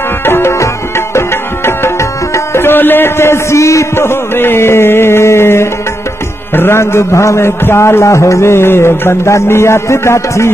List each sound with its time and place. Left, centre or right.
0.2 s music: left
1.7 s tabla: left
2.3 s music: left
6.5 s a sound: left